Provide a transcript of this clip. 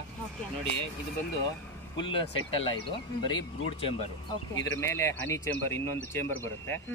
ನೋಡಿ, ಇದು ಬಂದು ಫುಲ್ ಸೆಟ್ ಅಲ್ಲ, ಇದು ಬರೀ ಬ್ರೂಡ್ ಚೇಂಬರ್. ಇದ್ರ ಮೇಲೆ ಹನಿ ಚೇಂಬರ್, ಇನ್ನೊಂದು ಚೇಂಬರ್ ಬರುತ್ತೆ.